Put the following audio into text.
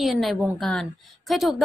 ยืนในวงการ เคยถูก